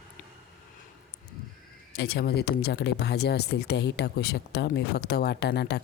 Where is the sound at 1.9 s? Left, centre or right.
Left.